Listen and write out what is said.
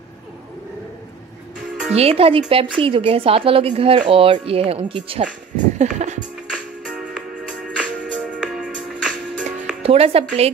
ये था जी पेप्सी जो कि है साथ वालों के घर, और ये है उनकी छत। थोड़ा सा प्ले।